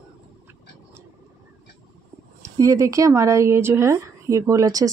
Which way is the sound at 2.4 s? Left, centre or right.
Right.